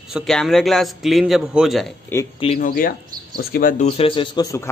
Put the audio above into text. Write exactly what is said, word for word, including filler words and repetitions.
सो camera glass clean जब हो जाए, एक क्लीन हो गया, उसके बाद दूसरे से इसको सुखा।